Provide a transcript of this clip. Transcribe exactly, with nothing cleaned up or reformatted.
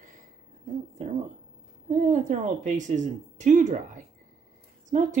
Oh, thermal, eh, thermal paste isn't too dry. It's not too.